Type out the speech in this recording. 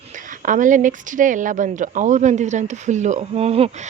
ಆಮೇಲೆ next day ಎಲ್ಲ ಬಂದರು. ಅವ್ರು ಬಂದಿದ್ರಂತೂ ಫುಲ್ಲು.